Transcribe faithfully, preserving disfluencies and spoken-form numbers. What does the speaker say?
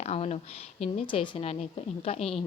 అవును, ఇన్ని చేసినా నీకు ఇంకా ఈ.